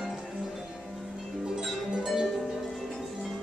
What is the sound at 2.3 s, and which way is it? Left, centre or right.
Music, centre.